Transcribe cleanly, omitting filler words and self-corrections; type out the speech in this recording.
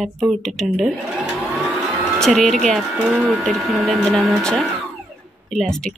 Gap വിട്ടിട്ടുണ്ട്. ചെറിയൊരു gap വിട്ടിരിക്കുന്നത് എന്തിനാണെന്ന് വെച്ചാൽ ഇലാസ്റ്റിക്.